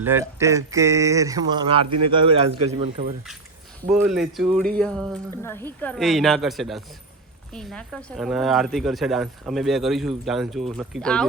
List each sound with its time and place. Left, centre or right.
0.0 s speech: centre
3.8 s speech: centre